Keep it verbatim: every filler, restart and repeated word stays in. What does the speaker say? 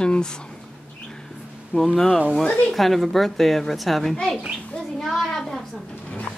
Will know what Lizzie. Kind of a birthday Everett's having. Hey, Lizzie, now I have to have some.